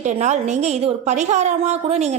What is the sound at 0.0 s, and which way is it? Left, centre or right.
A woman's voice, right.